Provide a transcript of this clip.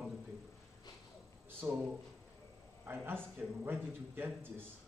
On the paper. So I asked him, where did you get this?